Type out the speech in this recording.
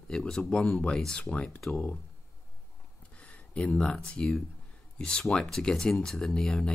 It was a one-way swipe door in that you swipe to get into the